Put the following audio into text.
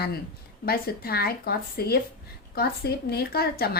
ใบสุดท้าย Gossip Gossip นี้ก็จะหม